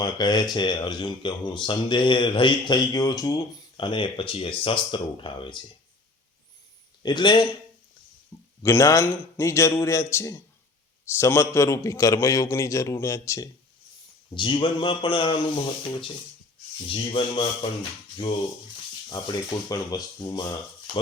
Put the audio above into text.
કહે છે અર્જુન કે હું સંદેહ રહિત થઈ ગયો છું, અને પછી એ શસ્ત્ર ઉઠાવે છે. એટલે જ્ઞાનની જરૂરિયાત છે, સમત્વરૂપી કર્મયોગની જરૂરિયાત છે. જીવનમાં પણ આનું મહત્વ છે. જીવનમાં પણ જો આપણે કોઈ પણ વસ્તુમાં.